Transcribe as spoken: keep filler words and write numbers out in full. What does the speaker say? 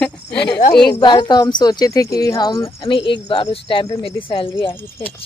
एक बार तो हम सोचे थे कि हम नहीं, एक बार उस टाइम पे मेरी सैलरी आई थी अच्छी।